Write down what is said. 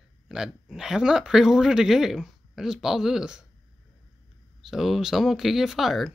And I have not pre-ordered a game. I just bought this. So someone could get fired.